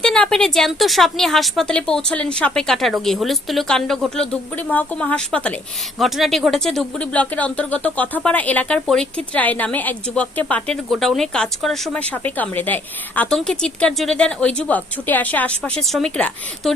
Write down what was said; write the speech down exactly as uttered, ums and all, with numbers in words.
না পেরে জ্যান্ত সাপ নিয়ে হাসপাতালে পৌঁছালেন সাপে কাটা রোগী। হুলস্থুলু কাণ্ড ঘটল ধূপগুড়ি মহকুমা হাসপাতালে। ঘটনাটি ঘটেছে ধূপগুড়ি ব্লকের অন্তর্গত কথাপাড়া এলাকার পরীক্ষিত রায় নামে এক যুবককে পাটের গোডাউনে কাজ করার সময় সাপে কামড়ে দেয়। আতঙ্কে চিৎকার জুড়ে দেন ওই যুবক। ছুটে আসে আশপাশের শ্রমিকরা।